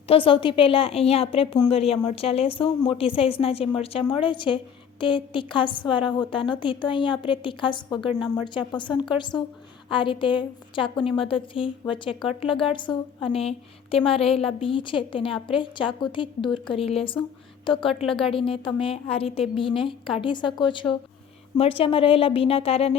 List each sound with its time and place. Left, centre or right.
0.1 s a woman's voice: left